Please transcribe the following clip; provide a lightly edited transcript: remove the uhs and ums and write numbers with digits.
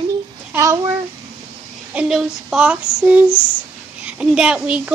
Tower and those boxes, and that we go.